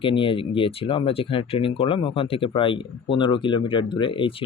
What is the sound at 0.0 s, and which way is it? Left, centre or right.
Speech, centre.